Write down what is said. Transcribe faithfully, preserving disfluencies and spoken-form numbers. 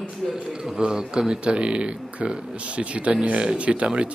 В комментарии к Шри Чайтанья Чаритамрите.